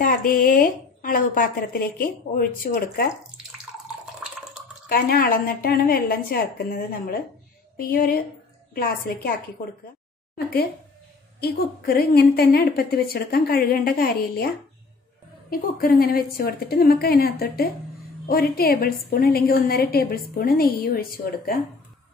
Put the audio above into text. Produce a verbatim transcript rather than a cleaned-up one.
അതേ അളവ് പാത്രത്തിലേക്ക് ഒഴിച്ചു കൊടുക്കുക. കാരണം അളന്നിട്ടാണ് വെള്ളം ചേർക്കുന്നത് നമ്മൾ. ഈ ഒരു ഗ്ലാസ്സിലേക്ക് ആക്കി കൊടുക്കുക. നമുക്ക് ഈ കുക്കർ ഇങ്ങനെ തന്നെ അടുപ്പത്ത് വെച്ചെടുക്കാൻ, കഴുകേണ്ട കാര്യമില്ല. ഈ കുക്കർ ഇങ്ങനെ വെച്ച് കൊടുത്തിട്ട് നമുക്ക് അതിനകത്തോട്ട് ഒരു ടേബിൾ സ്പൂൺ അല്ലെങ്കിൽ ഒന്നര ടേബിൾ സ്പൂൺ നെയ്യ് ഒഴിച്ചു കൊടുക്കുക.